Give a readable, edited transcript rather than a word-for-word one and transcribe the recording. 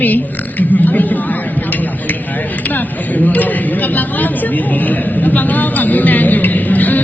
แบบ กำลังเล่ากับพี่แนนอยู่